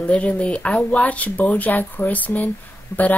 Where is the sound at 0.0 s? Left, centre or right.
Centre.